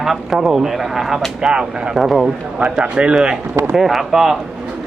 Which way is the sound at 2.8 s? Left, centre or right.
Right.